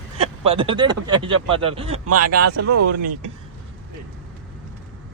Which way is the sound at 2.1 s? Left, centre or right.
Right.